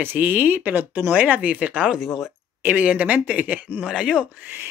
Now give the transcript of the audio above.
Sí, pero tú no eras. Dice, claro, digo, evidentemente, no era yo.